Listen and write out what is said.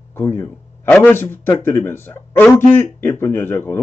공유 한 번씩 부탁드리면서 오케이, 예쁜 여자 번호.